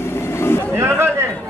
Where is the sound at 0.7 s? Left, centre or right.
Right.